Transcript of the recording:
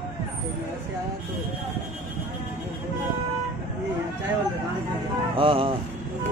तो मैं ऐसे आया तो ये यहाँ चाय वाली दुकान पे। हाँ हाँ।